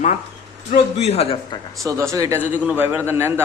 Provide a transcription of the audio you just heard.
মাত্র 2000 টাকা। সো দর্শক, এটা যদি কোনো ভাই ব্রাদার নেন।